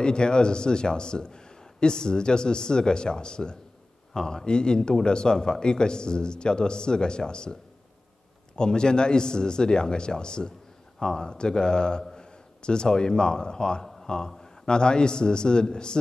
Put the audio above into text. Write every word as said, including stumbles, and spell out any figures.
一天二十四小时，一时就是四个小时，啊，依印度的算法，一个时叫做四个小时。我们现在一时是两个小时，啊，这个子丑寅卯的话，啊，那它一时是四。